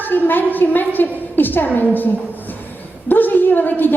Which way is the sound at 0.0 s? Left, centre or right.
Left.